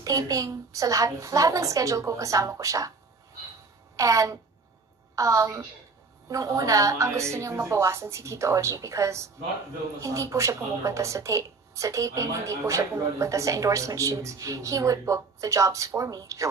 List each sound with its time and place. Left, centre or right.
0.0 s a woman's voice: right
3.9 s a woman's voice: right